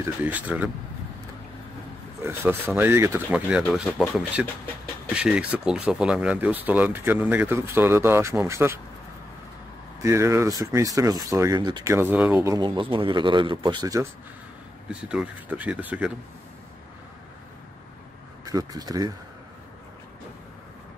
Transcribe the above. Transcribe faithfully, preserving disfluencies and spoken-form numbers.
De değiştirelim. Esas sanayiye getirdik makineyi arkadaşlar bakım için. Bir şey eksik olursa falan filan diye ustaların dükkanının önüne getirdik. Ustalar da daha açmamışlar. Diğer yerlere de sökmeyi istemiyoruz ustalar gelince dükkana zararı olur mu olmaz mı ona göre karar verip başlayacağız. Biz hidrolik filtre şeyi de sökelim. Pilot filtreyi.